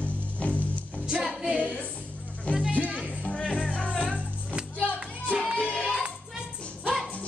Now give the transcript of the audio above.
Drop this. Yeah. Drop this. What?